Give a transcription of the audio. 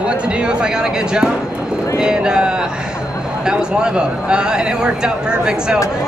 What to do if I got a good jump, and that was one of them, and it worked out perfect. So.